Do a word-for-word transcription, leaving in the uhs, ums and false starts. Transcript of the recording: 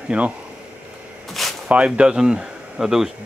You know, five dozen of those.